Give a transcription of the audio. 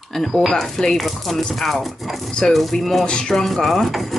And all that flavor comes out. So it will be more stronger.